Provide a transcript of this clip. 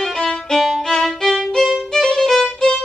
(no speech)